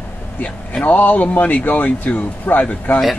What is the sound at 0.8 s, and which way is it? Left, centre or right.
Speech, left.